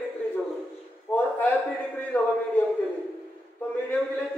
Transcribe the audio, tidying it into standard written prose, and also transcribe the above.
Decrease होगा और F भी डिक्रीज होगा मीडियम के लिए। तो मीडियम के लिए।